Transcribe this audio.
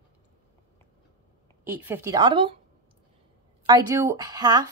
850 to Audible. I do half.